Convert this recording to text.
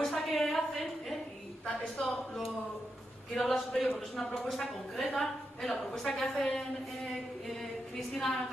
Propuesta que hacen, y esto lo quiero hablar sobre ello porque es una propuesta concreta, la propuesta que hacen Cristina.